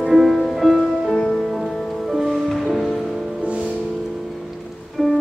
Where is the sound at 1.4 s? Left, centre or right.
Centre.